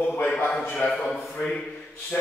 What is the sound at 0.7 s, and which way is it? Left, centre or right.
Speech, left.